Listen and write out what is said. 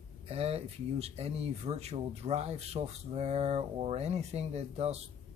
If you use any virtual drive software or anything that does